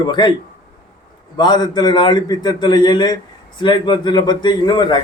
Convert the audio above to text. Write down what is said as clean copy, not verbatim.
வகை. வாதத்தில் 4, பித்தத்தில் 7, சிலேத்மத்தில் 10, இன்னும்.